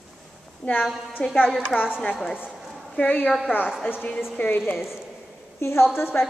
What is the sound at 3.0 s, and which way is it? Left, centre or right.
Speech, left.